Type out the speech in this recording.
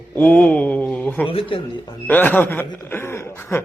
오. 너 횟대 아니 횟대.